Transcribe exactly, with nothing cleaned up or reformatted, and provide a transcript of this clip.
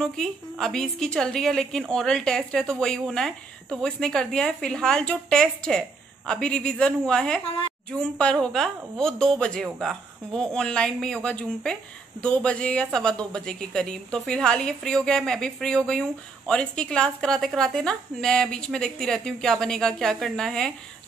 की अभी इसकी चल रही है, लेकिन ओरल टेस्ट है तो वही होना है, तो वो इसने कर दिया है। फिलहाल जो टेस्ट है अभी रिवीजन हुआ है, जूम पर होगा, वो दो बजे होगा, वो ऑनलाइन में ही होगा जूम पे, दो बजे या सवा दो बजे के करीब। तो फिलहाल ये फ्री हो गया है, मैं भी फ्री हो गई हूँ। और इसकी क्लास कराते कराते ना मैं बीच में देखती रहती हूँ क्या बनेगा क्या करना है।